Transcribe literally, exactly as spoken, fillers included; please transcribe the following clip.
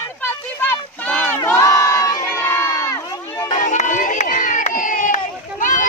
Ganpati Bappa.